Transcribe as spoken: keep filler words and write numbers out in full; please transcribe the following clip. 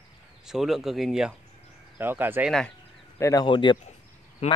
Số lượng cực kỳ nhiều. Đó, cả dãy này. Đây là hồ điệp.